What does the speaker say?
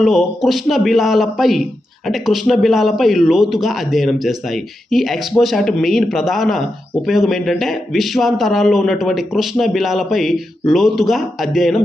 కృష్ణ బిలాలపై అంటే కృష్ణ బిలాలపై లోతుగా అధ్యయనం చేస్తాయి. ఈ ఎక్స్పోశాట్ మెయిన్ ప్రధాన ఉపయోగం ఏంటంటే విశ్వాంతరాల్లో ఉన్నటువంటి కృష్ణ బిలాలపై లోతుగా అధ్యయనం.